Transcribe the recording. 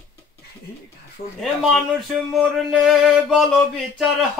এ মানুষ মরলে বলো বিচার।